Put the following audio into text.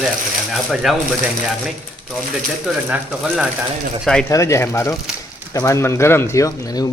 આપણે અને આપણે જાવું બધા આગળ તો અપડેટ દેતો રહે. નાસ્તો કરી લા અટાણે, નકર સાઈ ઠરે જાય મારો. તમારે મન ગરમ થયો અને હું.